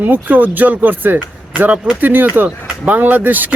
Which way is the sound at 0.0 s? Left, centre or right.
Right.